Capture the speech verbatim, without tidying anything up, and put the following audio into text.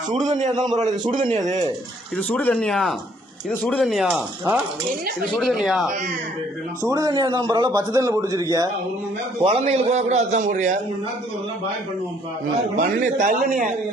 சுடு தண்ணியா இருந்தாலும் பரவாயில்ல, இது சுடு தண்ணியா? இது இது சுடு தண்ணியா? இது சுடு தண்ணியா? ஆ? இது சுடு தண்ணியா? சுடு தண்ணியா இருந்தாலும் பரவாயில்ல, பச்சை தண்ணியில போட்டு வச்சிருக்கிய. குழந்தைங்களுக்கு கூட கூட அதுதான் போடுறிய. ம், பண்ணி தள்ளுனிய.